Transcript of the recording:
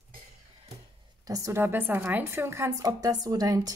Dass du da besser reinführen kannst, ob das so dein